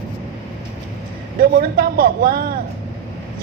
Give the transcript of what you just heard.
เดี๋ยวโมเมนตัมบอกว่า